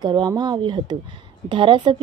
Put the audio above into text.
કરવામાં આવ્યું હતું. ધારાસભ્ય.